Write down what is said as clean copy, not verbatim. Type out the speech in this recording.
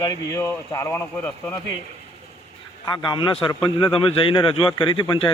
ગાડી બીજો ચાલવાનો કોઈ રસ્તો નથી. આ ગામના સરપંચને તમે જઈને રજૂઆત કરી હતી પંચાયત?